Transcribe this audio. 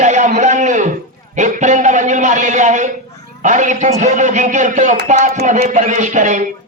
या मुलांनी इथपर्यंत मंजिल मारलेली आहे आणि इथून जो जो जिंकेल तो 5 मध्ये प्रवेश करेल.